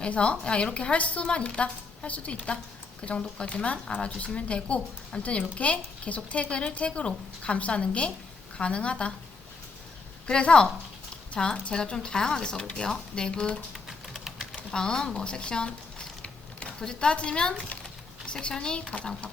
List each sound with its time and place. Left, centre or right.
0.0 s speech: left
10.2 s speech: centre
13.8 s typing: centre
14.7 s speech: centre
18.9 s speech: left